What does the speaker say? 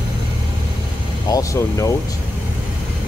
Also note